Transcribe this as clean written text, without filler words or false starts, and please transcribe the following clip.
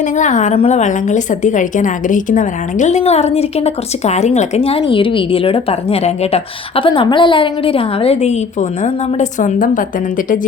നിങ്ങൾ ആറന്മുള വള്ളംകളി സദ്യ കഴിക്കാൻ ആഗ്രഹിക്കുന്നവരാണെങ്കിൽ നിങ്ങൾ അറിഞ്ഞിരിക്കേണ്ട കുറച്ച് കാര്യങ്ങളൊക്കെ ഞാൻ ഈ ഒരു വീഡിയോയിലൂടെ പറഞ്ഞുതരാം കേട്ടോ. അപ്പോൾ നമ്മളെല്ലാവരും കൂടി രാവിലെ ദേ ഈ പോകുന്നത് നമ്മുടെ സ്വന്തം പത്തനംതിട്ട.